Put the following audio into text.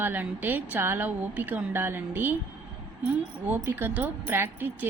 అంటే చాలా ఓపిక ఉండాలండి. ఓపికతో ప్రాక్టీస్.